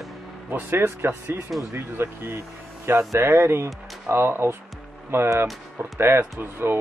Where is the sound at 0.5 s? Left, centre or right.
Right.